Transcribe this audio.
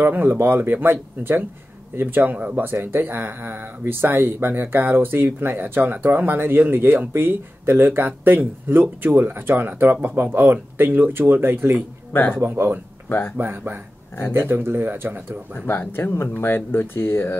ទ្រព្យរបរបៀបម៉េចអញ្ចឹងខ្ញុំចង់បកស្រាយបន្តិចអាវិស័យបានការរកស៊ីផ្នែកអចលនទ្រព្យបានយើងនិយាយអំពីទៅលើការទិញលក់ជួលអចលនទ្រព្យរបស់បងប្អូនទិញលក់ជួលដីធ្លីរបស់បងប្អូនបាទបាទបាទទាក់ទងទៅលើអចលនទ្រព្យបាទ។ បាទអញ្ចឹងមិនមែនដូចជា